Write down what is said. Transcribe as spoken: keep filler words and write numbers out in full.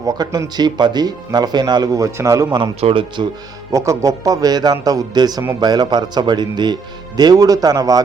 ఒకటి నుంచి పది నలభై నాలుగు వచనాలు మనం చూడొచ్చు. ఒక గొప్ప వేదాంత ఉద్దేశము బయలుపరచబడింది. దేవుడు తన.